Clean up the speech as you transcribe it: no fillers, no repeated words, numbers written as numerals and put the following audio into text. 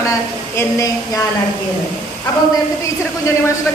എന്നെ ഞാനാക്കിയത്. അപ്പോൾ നേരത്തെ ടീച്ചർ കുഞ്ഞുണ്ണി മാഷിന്റെ.